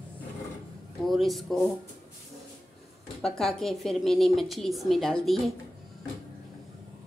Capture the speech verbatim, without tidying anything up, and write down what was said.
और इसको पका के फिर मैंने मछली इसमें डाल दी है।